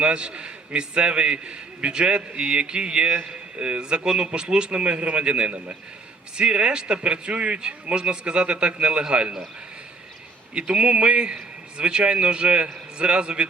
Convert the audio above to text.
Наш місцевий бюджет і які є законопослушними громадянинами. Всі решта працюють, можна сказати так, нелегально. І тому ми, звичайно ж, зразу від.